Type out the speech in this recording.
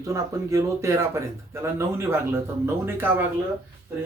इथून आपण गेलो 13पर्यंत, त्याला 9ने भागलं. तर 9ने का भागलं? तर